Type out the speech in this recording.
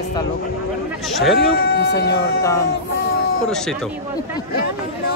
Está loco. ¿Serio? Un señor tan... Pobrecito.